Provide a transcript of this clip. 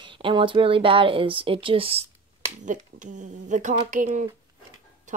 And what's really bad is it just, the cocking.